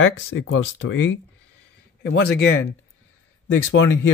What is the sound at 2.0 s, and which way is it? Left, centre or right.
Speech, left.